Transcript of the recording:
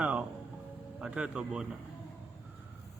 ว อาเธอร์ตัวบนอ่ะ